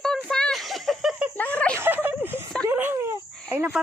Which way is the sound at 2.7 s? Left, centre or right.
Right.